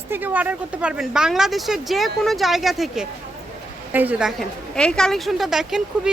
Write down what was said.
থেকে অর্ডার করতে পারবেন বাংলাদেশের যে কোনো জায়গা থেকে। এই যে দেখেন, এই কালেকশনটা দেখেন, খুবই।